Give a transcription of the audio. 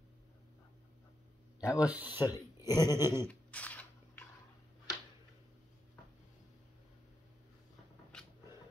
That was silly.